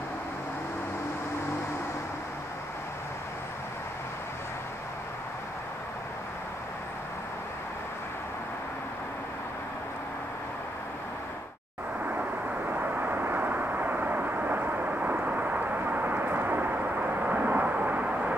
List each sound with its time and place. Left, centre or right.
12.1 s vehicle: right